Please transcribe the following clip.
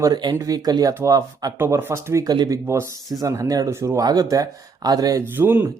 End ವೀಕಲ್ಲಿ ಅಥವಾ October first ವೀಕಲ್ಲಿ big boss season 12 ಶುರು ಆಗುತ್ತೆ. ಆದರೆ ಜೂನ್